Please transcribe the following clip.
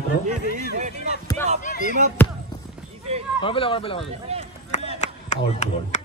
കുഴപ്പമില്ല, കുഴപ്പമില്ല, കുഴപ്പമില്ല. Out ball.